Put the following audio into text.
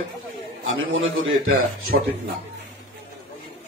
আমি মনে করি এটা সঠিক না।